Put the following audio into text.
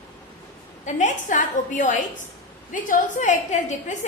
The next are opioids, which also act as depressants.